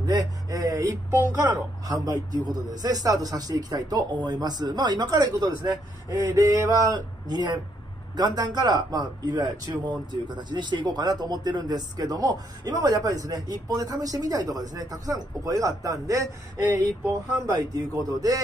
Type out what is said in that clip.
で、1本からの販売っていうことでですね、スタートさせていきたいと思います。まあ今からいくとですね、令和2年元旦から、まあ、いわゆる注文っていう形にしていこうかなと思ってるんですけども、今までやっぱりですね、1本で試してみたいとかですね、たくさんお声があったんで、1本販売ということで、